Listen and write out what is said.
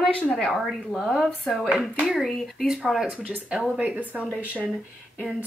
Foundation that I already love, so in theory, these products would just elevate this foundation into